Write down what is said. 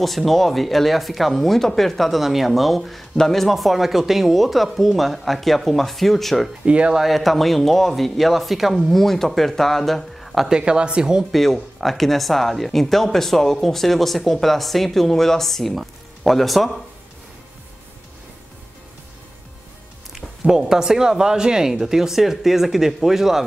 Fosse 9, ela ia ficar muito apertada na minha mão. Da mesma forma que eu tenho outra Puma, aqui é a Puma Future, e ela é tamanho 9 e ela fica muito apertada até que ela se rompeu aqui nessa área. Então, pessoal, eu aconselho você comprar sempre um número acima. Olha só. Bom, tá sem lavagem ainda. Eu tenho certeza que depois de lavar